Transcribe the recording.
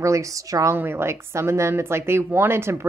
Really strongly, like some of them, it's like they wanted to